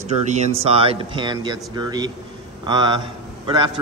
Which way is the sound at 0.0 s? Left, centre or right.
Right.